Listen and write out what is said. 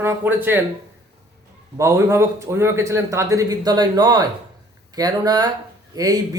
করেছেন বা অভিভাবক ছিলেন তাদেরই বিদ্যালয় নয়, কেননা এই।